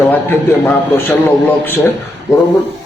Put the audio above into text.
વાત થઈ હતી એમાં આપણો છેલ્લો બ્લોગ છે, બરોબર.